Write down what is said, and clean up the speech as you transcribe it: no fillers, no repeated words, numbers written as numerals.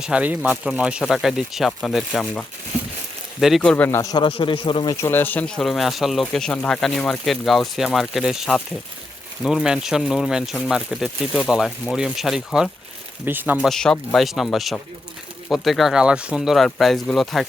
শাড়ি মাত্র 900 টাকায় দিচ্ছি আপনাদেরকে আমরা। দেরি করবেন না, সরাসরি শোরুমে চলে আসেন। শোরুমে আসার location Dhaka new market, Gausia মার্কেটের সাথে নূর ম্যানশন, নূর ম্যানশন মার্কেটের তৃতীয় তলায় মরিয়ম শাড়ি ঘর, 20 নম্বর শপ, 22 নম্বর শপ। প্রত্যেকটা কালার সুন্দর আর প্রাইসগুলো থাকছে।